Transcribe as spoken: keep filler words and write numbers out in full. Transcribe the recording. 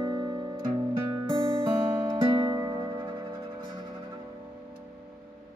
(no speech)